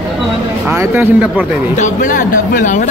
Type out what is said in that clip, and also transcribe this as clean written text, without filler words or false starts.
ആയിരത്തി ലക്ഷം അപ്പുറത്തേക്ക്. ഡബിളാ ഡബിൾ അവിടെ.